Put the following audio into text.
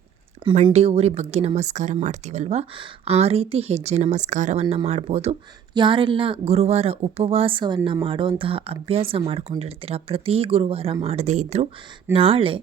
ಮಂಡಿ ಊರಿ ಬಗ್ಗೆ ನಮಸ್ಕಾರ ಮಾಡ್ತೀವಲ್ವ, ಆ ರೀತಿ ಹೆಜ್ಜೆ ನಮಸ್ಕಾರವನ್ನು ಮಾಡ್ಬೋದು. ಯಾರೆಲ್ಲ ಗುರುವಾರ ಉಪವಾಸವನ್ನು ಮಾಡುವಂತಹ ಅಭ್ಯಾಸ ಮಾಡ್ಕೊಂಡಿರ್ತೀರ, ಪ್ರತಿ ಗುರುವಾರ ಮಾಡದೇ ಇದ್ದರೂ ನಾಳೆ.